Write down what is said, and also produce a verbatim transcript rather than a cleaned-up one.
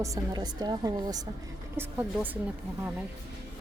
Не розтягувалося. Такий склад досить непоганий.